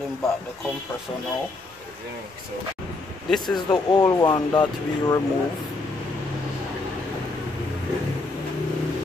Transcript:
Back the compressor now. You see me? So this is the old one that we remove.